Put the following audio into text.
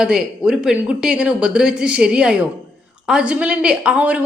അതെ, ഒരു പെൺകുട്ടിയെ ഇങ്ങനെ ഉപദ്രവിച്ചത് ശരിയായോ? അജ്മലിന്റെ ആ ഒരു